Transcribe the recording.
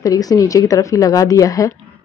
तरीके से नीचे की तरफ ही लगा दिया है।